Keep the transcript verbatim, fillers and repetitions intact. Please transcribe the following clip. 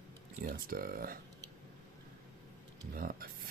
Yes, uh, not a